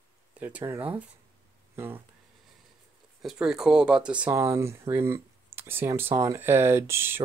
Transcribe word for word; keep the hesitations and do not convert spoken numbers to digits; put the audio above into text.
Did I turn it off? No. That's pretty cool about this on Samsung Edge.